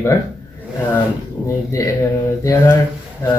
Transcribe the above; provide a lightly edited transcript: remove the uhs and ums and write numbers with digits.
River. There are